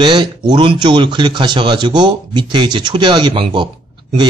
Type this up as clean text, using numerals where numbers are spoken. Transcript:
오른쪽을 클릭하셔가지고 밑에 이제 초대하기 방법. 그러니까.